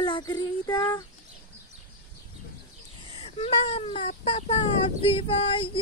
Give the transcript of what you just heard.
La grida: mamma, papà, vi voglio.